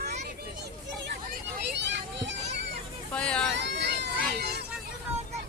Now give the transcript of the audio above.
Bayağı büyük.